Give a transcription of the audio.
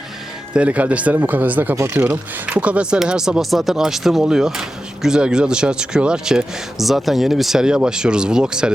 Değerli kardeşlerim, bu kafesi de kapatıyorum. Bu kafesleri her sabah zaten açtığım oluyor. Güzel güzel dışarı çıkıyorlar ki zaten yeni bir seriye başlıyoruz. Vlog serisi.